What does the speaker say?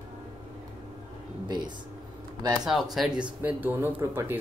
Base. वैसा oxide जिसमें दोनों प्रॉपर्टीज।